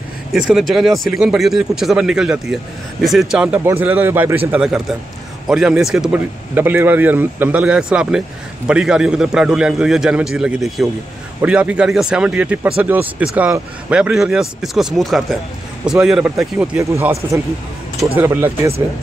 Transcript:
इसके अंदर जगह जगह सिलिकॉन पड़ी होती है, कुछ ऐसा बाहर निकल जाती है, जिसे चामटा बॉन्ड से लेता है, ये वाइब्रेशन पैदा करता है। और ये हमने इसके ऊपर डबल लेयर वाला रमदा लगाया। अक्सर आपने बड़ी गाड़ियों के अंदर प्राडो लैंड के अंदर ये जेन्युइन चीज़ लगी देखी होगी। और ये आपकी गाड़ी का 70-80% जो इसका वाइब्रेशन होती है इसको स्मूथ करता है। उसके बाद ये रबड़ पैकिंग होती है, कोई खास किस्म की छोटे से रबड़ लगते हैं इसमें।